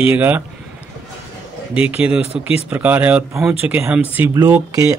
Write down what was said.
देखिए दोस्तों किस प्रकार है। और पहुंच चुके हम शिवलोक के